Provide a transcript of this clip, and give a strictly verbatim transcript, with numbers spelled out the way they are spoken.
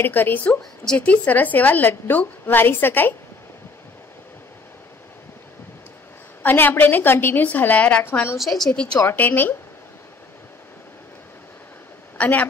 કરીશું, જેથી સરસ એવા લડ્ડુ વારી શકાય. અને આપણે એને કન્ટિન્યુઅસ હલાયા રાખવાનું છે, જેથી ચોટે નહીં. અને આપણે.